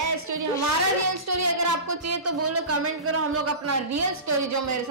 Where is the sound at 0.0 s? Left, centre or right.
Right.